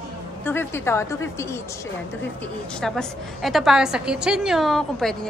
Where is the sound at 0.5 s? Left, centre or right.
Centre.